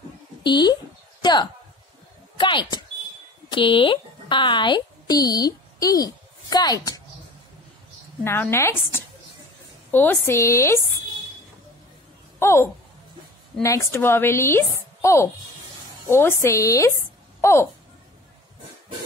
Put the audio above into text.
E T. Kite. K I T E. Kite. Now next, O says O. Next vowel is O. O says O.